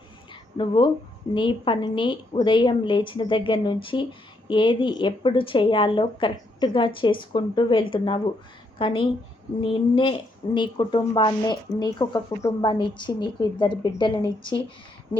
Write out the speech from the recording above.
నువ్వు నీ పనిని ఉదయం లేచిన దగ్గర నుంచి ఏది ఎప్పుడు చేయాలో కరెక్ట్గా చేసుకుంటూ వెళ్తున్నావు. కానీ నిన్నే, నీ కుటుంబాన్నే, నీకు ఒక కుటుంబాన్ని ఇచ్చి, నీకు ఇద్దరు బిడ్డలనిచ్చి.